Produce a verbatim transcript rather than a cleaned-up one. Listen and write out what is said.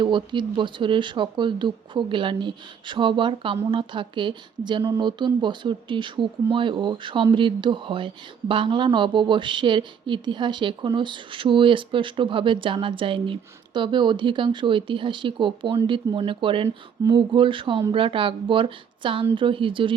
অতীত বছরের সকল দুঃখ গ্লানি। সবার কামনা থাকে যেন নতুন বছরটি সুখময় ও সমৃদ্ধ হয়। বাংলা নববর্ষের ইতিহাস এখনও সুস্পষ্টভাবে জানা যায়নি। তবে অধিকাংশ ঐতিহাসিক ও পণ্ডিত মনে করেন, মুঘল সম্রাট আকবর চান্দ্র হিজরি।